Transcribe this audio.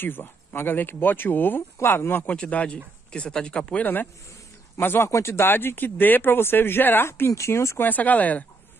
Uma galinha que bote ovo, claro, numa quantidade que você tá de capoeira, né? Mas uma quantidade que dê para você gerar pintinhos com essa galera.